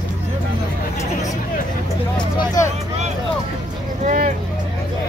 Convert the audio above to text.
Right there.